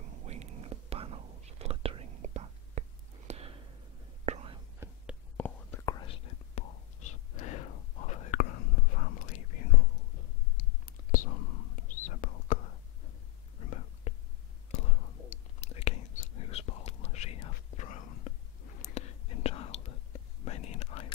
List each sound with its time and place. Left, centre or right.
0.0 s whispering: right
5.4 s whispering: left